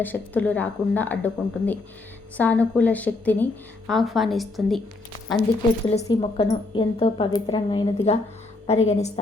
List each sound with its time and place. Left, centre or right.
0.0 s a woman's voice: centre
5.8 s a woman's voice: left